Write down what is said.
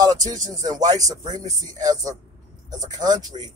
Politicians and white supremacy as a country.